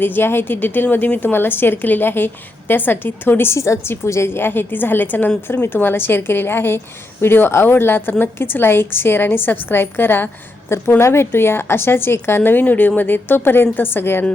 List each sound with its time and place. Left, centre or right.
0.0 s a woman's voice: left